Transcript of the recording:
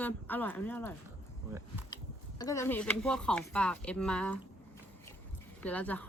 อร่อย อันนี้อร่อย แล้วก็จะมีเป็นพวกของฝากเอ็มมา เดี๋ยวเราจะ